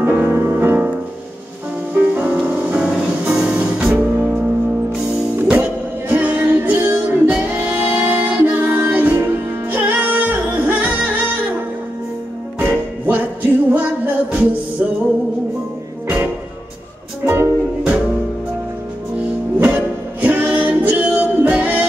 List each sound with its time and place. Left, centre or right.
0.0 s music: right
2.0 s music: right
5.3 s music: right
12.5 s music: right
17.3 s music: right
19.6 s music: right